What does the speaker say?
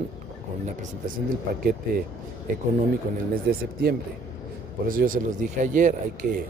Con la presentación del paquete económico en el mes de septiembre. Por eso yo se los dije ayer, hay que